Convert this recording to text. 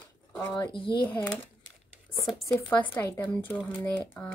और ये है सबसे फर्स्ट आइटम जो हमने